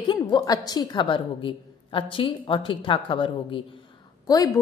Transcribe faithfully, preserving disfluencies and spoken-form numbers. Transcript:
लेकिन वो अच्छी खबर होगी, अच्छी और ठीक ठाक खबर होगी। कोई।